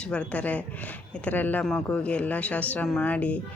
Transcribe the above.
ಬರ್ತಾರೆ. ಈ ಥರ ಎಲ್ಲ ಮಗುಗೆಲ್ಲ ಶಾಸ್ತ್ರ ಮಾಡಿ.